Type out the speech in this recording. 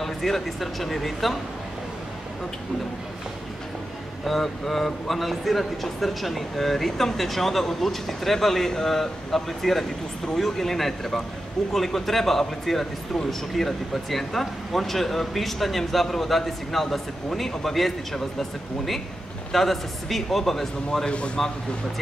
Analizirati srčani ritam. Analizirati će srčani ritam te će onda odlučiti treba li aplicirati tu struju ili ne treba. Ukoliko treba aplicirati struju, šokirati pacijenta, on će pištanjem zapravo dati signal da se puni, obavijestit će vas da se puni. Tada se svi obavezno moraju odmaknuti od pacijenta.